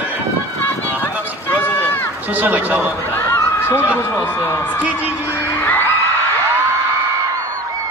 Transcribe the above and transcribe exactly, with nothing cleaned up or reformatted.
아, 한 명씩 들어주는 순서가 있다고 합니다. 소원 들어주러 왔어요. 스키지기.